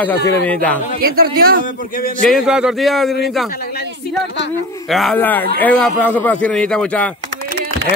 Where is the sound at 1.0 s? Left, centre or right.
Right.